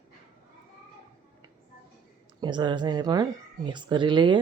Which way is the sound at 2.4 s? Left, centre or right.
Centre.